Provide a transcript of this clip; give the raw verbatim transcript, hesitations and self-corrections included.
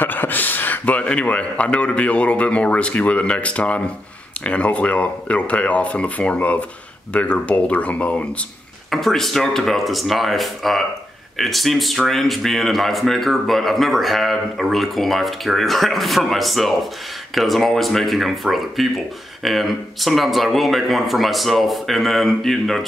But anyway, I know to be a little bit more risky with it next time, and hopefully I'll, it'll pay off in the form of bigger, bolder hamons. I'm pretty stoked about this knife. Uh, it seems strange being a knife maker, but I've never had a really cool knife to carry around for myself because I'm always making them for other people. And sometimes I will make one for myself, and then, you know,